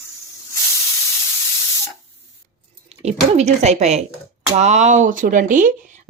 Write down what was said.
ఇప్పుడు విజిల్స్ అయిపోయాయి. వావ్, చూడండి.